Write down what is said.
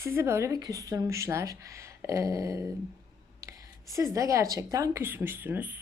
Sizi böyle bir küstürmüşler. Siz de gerçekten küsmüşsünüz.